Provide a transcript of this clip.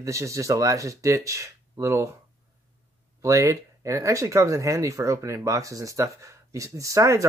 This is just a last ditch little blade, and it actually comes in handy for opening boxes and stuff. These sides